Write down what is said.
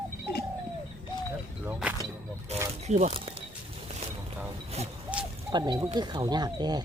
ลงบอกก่อน คือบ่ ของเขา ปานไหนมันคือเข้ายากแท้